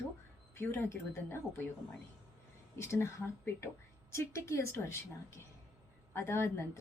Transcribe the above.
Pure ಆಗಿರೋದನ್ನು ಉಪಯೋಗ ಮಾಡಿ. ಇಷ್ಟನ್ನು ಹಾಕಿಬಿಟ್ಟು ಚಿಟಿಕೆಯಷ್ಟು ಅರಿಶಿನ ಹಾಕಿ. ಅದಾದ ನಂತರ.